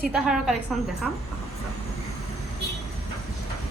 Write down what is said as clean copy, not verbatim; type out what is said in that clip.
সীতাহাৰৰ collection দেখাম, আহক চাওক।